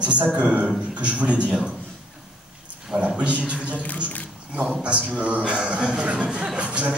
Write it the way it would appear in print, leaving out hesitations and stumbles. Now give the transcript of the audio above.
C'est ça que je voulais dire. Voilà. Olivier, tu veux dire quelque chose? Non, parce que vous avez